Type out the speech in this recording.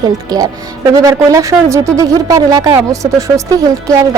Health care. রবিবার কৈলাসহর জিতুদিঘির পাড় এলাকায় অবস্থিত স্বস্তি হেলথ কেয়ারের।